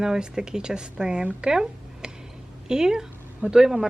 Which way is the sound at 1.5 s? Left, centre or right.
Centre.